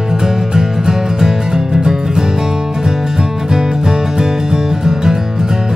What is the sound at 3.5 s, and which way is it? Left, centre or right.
Music, right.